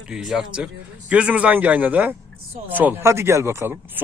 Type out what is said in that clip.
Yaktık. Gözümüz hangi aynada? Sol. Sol. Hadi gel bakalım.